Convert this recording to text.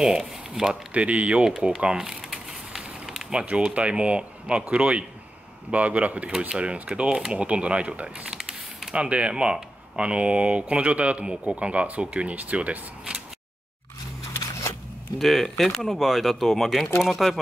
もうバッテリー要交換、状態も、黒いバーグラフで表示されるんですけど、もうほとんどない状態です。なんで、この状態だともう交換が早急に必要です。で、F の場合だと、現行のタイプ